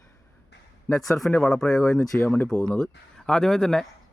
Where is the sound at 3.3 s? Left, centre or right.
Centre.